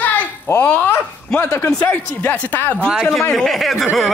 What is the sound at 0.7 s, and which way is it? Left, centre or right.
Speech, left.